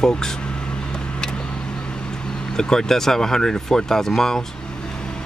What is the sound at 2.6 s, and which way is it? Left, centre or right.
Speech, centre.